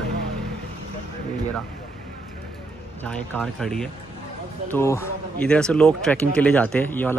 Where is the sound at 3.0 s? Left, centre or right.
Centre.